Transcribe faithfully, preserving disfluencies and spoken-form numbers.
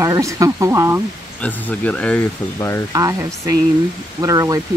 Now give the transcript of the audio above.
Bears come along. This is a good area for the bears. I have seen literally people.